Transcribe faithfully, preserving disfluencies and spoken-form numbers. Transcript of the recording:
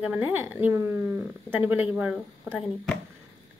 মানে জানিব লাগিব আৰু কথাখিনি।